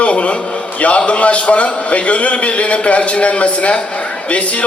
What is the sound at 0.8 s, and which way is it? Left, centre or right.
A man's voice, left.